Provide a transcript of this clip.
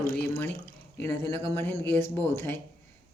રહે મણી એનાથી, નકર મને ગેસ બહુ થાય.